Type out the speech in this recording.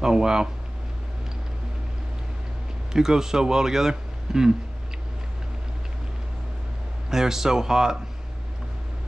Oh wow. It goes so well together. They are so hot.